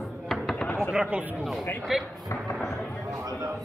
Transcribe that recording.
Po krakowsku.